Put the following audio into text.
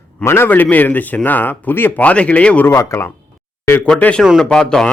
மன வலிமை இருந்துச்சுன்னா புதிய பாதைகளையே உருவாக்கலாம். கொட்டேஷன் ஒன்று பார்த்தோம்.